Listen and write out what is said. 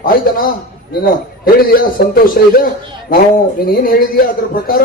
ಆಯ್ತನಾ? ನೀನು ಹೇಳಿದೀಯಾ, ಸಂತೋಷ ಇದೆ. ನಾವು ನೀನ್ ಏನ್ ಹೇಳಿದೀಯಾ ಅದ್ರ ಪ್ರಕಾರ.